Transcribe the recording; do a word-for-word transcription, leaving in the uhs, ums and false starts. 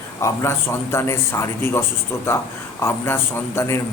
আপনার সন্তানের শারীরিক অসুস্থতা, আপনার সন্তানের।